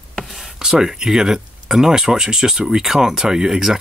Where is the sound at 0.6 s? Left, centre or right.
Centre.